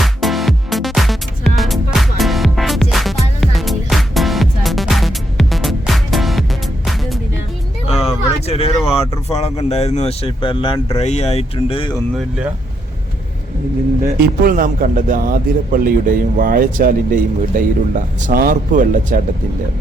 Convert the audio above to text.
ഇവിടെ ചെറിയൊരു വാട്ടർഫാളൊക്കെ ഉണ്ടായിരുന്നു, പക്ഷെ ഇപ്പൊ എല്ലാം ഡ്രൈ ആയിട്ടുണ്ട്, ഒന്നുമില്ല. ഇതിന്റെ ഇപ്പോൾ നാം കണ്ടത് ആതിരപ്പള്ളിയുടെയും വാഴച്ചാലിന്റെയും ഇടയിലുള്ള ചാർപ്പ് വെള്ളച്ചാട്ടത്തിന്റെ